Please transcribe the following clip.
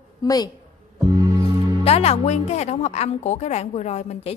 Mi. Đó là nguyên cái hệ thống hợp âm của cái đoạn vừa rồi mình chỉ.